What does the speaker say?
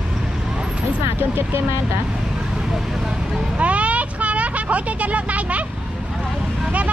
នេះស្មានជនជាតិគេមែនតា អេឆ្ងល់ខាងក្រោយចូលចិត្តលើកដៃម៉េច?